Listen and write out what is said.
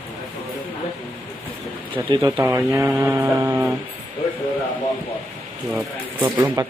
Jadi totalnya 24.